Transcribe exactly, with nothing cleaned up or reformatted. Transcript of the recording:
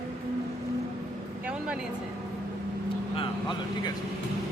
কেমন বানিয়েছে? হ্যাঁ, ভালো, ঠিক আছে।